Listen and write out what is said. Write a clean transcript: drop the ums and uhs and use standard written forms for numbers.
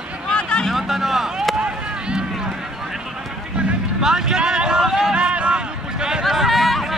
Levanta Noah. Pancho detrás, detrás.